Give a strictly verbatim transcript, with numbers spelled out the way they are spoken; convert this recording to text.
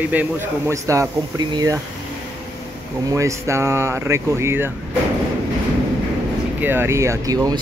Ahí vemos cómo está comprimida, cómo está recogida. Así quedaría. Aquí va un